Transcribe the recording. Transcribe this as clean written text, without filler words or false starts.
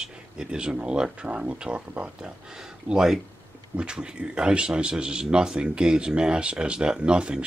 It is an electron. We'll talk about that. Light, which Einstein says is nothing, gains mass as that nothing.